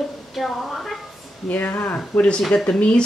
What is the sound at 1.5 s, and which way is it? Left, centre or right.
Speech, left.